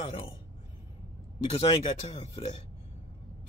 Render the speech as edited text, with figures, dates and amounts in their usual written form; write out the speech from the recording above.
Out on. Because I ain't got time for that.